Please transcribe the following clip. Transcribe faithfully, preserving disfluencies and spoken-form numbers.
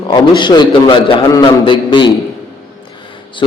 অবশ্যই তোমরা জাহান্নাম দেখবেই।